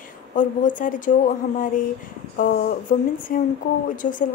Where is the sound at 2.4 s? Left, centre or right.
Left.